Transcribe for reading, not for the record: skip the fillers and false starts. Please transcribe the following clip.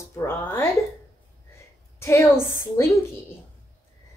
Broad, tails slinky.